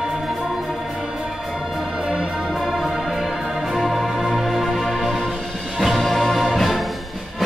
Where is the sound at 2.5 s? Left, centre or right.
Centre.